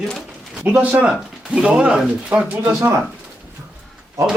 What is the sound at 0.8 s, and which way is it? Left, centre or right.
Speech, right.